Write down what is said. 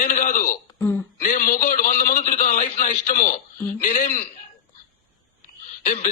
నేను కాదు, నేను మొగోడు, 100 మంది తిరుగుతున్నా, లైఫ్ నా ఇష్టము. నేనేం ఏం.